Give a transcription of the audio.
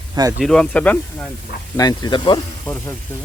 হ্যাঁ, 017 93। 93, তারপর? 457।